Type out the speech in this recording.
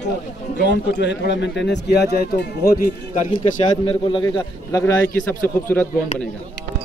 Ground को जो है थोड़ा मेंटेनेंस किया जाए तो बहुत ही कारगिल का शायद मेरे को लग रहा है कि सबसे खूबसूरत ग्राउंड बनेगा।